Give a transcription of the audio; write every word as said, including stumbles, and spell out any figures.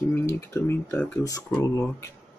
Minha que também tá, que é o scroll lock.